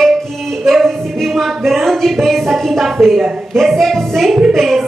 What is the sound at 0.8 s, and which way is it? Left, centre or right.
Music, centre.